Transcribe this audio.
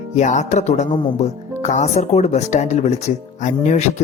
യാത്ര തുടങ്ങും മുമ്പ് കാസർഗോഡ് ബസ് സ്റ്റാൻഡിൽ വിളിച്ച് അന്വേഷിക്കുന്നു.